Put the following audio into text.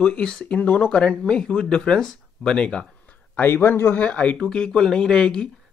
तो इन दोनों करंट में ह्यूज डिफरेंस बनेगा। I1 जो है I2 के इक्वल नहीं रहेगी।